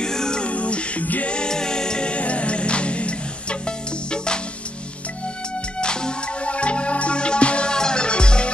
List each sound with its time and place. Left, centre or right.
0.0 s music: centre
0.5 s music: left
1.3 s music: centre
5.8 s music: left